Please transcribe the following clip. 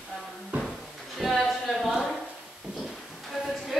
Should I bother? If it's good.